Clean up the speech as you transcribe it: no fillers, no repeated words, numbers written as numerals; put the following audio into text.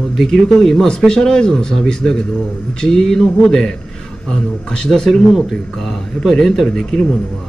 できる限り、まあ、スペシャライズのサービスだけど、うちの方で貸し出せるものというか、やっぱりレンタルできるものは。